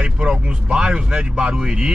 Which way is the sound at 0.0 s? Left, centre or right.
Right.